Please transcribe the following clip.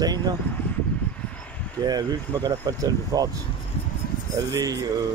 Que é a última que era para ter levado ali.